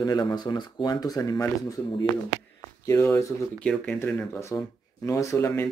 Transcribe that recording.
Del Amazonas, ¿cuántos animales no se murieron? Eso es lo que quiero que entren en razón. No es solamente.